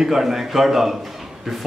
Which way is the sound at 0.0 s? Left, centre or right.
Centre.